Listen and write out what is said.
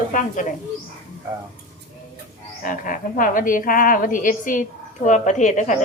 ฟังก็ได้ ครับ ค่ะค่ะคุณพ่อสวัสดีค่ะสวัสดี FC ทั่วประเทศด้วยค่ะ